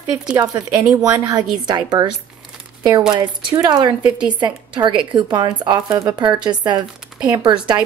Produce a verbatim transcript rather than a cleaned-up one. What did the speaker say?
fifty off of any one Huggies diapers. There was two dollars and fifty cent Target coupons off of a purchase of Pampers diapers.